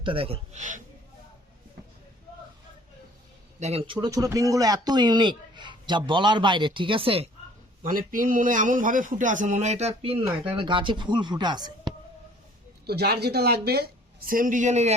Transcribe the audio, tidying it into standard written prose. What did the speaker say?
দেখেন দেখেন ছোট ছোট পিনগুলো এত ইউনিক যা বলার বাইরে, ঠিক আছে? মানে পিন মনে হয় এমনভাবে ফুটে আছে, মনে হয় এটা পিন না, এটা একটা গাছে ফুল ফুটে আছে। তো যার যেটা লাগবে সেম ডিজাইনের।